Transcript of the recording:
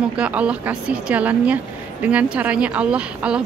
Semoga Allah kasih jalannya dengan caranya Allah. Allah.